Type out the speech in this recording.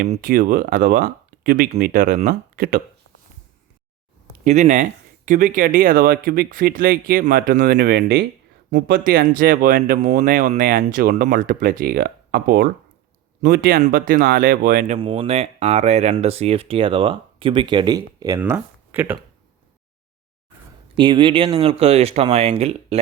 m³ അഥവാ cubic metre എന്ന് കിട്ടും. ഇതിനെ ക്യൂബിക് അടി അഥവാ ക്യൂബിക് ഫീറ്റിലേക്ക് മാറ്റുന്നതിന് വേണ്ടി 35.315 കൊണ്ട് മൾട്ടിപ്ലൈ ചെയ്യുക. അപ്പോൾ 154.362 CFT അഥവാ ക്യൂബിക് അടി എന്ന് കിട്ടും. ഈ വീഡിയോ നിങ്ങൾക്ക് ഇഷ്ടമായെങ്കിൽ.